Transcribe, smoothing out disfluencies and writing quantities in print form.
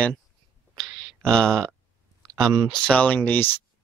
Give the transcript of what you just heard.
I'm selling these.